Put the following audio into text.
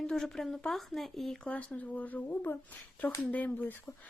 Він дуже приємно пахне і класно зволожує губи, трохи надає їм блиску.